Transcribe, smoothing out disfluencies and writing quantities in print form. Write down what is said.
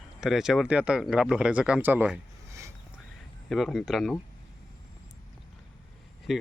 तर याच्यावरती आता ग्राफ्ट भरायचं काम चालू आहे. हे बघा मित्रांनो, हे.